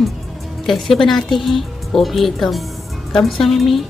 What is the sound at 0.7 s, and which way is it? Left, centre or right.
Speech, centre.